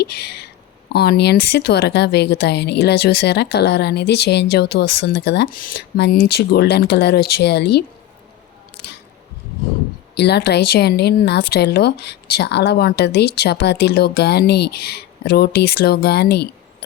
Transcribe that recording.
Onions త్వరగా వేగుతాయని. ఇలా చూసారా, కలర్ అనేది చేంజ్ అవుతూ వస్తుంది కదా, మంచి గోల్డెన్ కలర్ వచ్చేయాలి. ఇలా ట్రై చేయండి నా స్టైల్లో, చాలా బాగుంటుంది. చపాతీలో కానీ రోటీస్లో కానీ.